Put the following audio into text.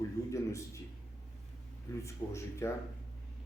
Людяності людського життя.